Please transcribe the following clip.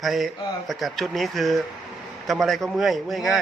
ไพรสกัดชุดนี้คือ ทำอะไรก็เมื่อยเมื่อยง่าย